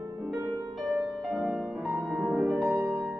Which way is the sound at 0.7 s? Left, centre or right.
Centre.